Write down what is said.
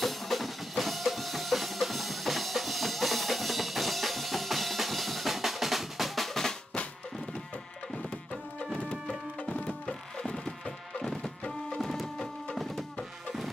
(no speech)